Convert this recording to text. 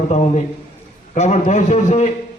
ఉంది. కాబట్టి దయచేసి.